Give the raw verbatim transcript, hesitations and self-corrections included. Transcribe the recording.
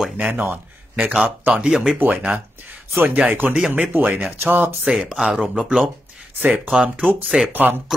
วยแน่นอนนะครับ ตอนที่ยังไม่ป่วยนะ ส่วนใหญ่คนที่ยังไม่ป่วยเนี่ยชอบเสพอารมณ์ลบๆ เสพความทุกข์เสพความโก